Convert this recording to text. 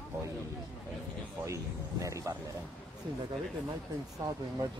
Poi ne riparleremo. Sindaco, avete mai pensato, immaginato?